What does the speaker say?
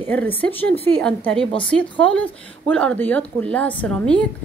الريسبشن في انتريه بسيط خالص، والارضيات كلها سيراميك.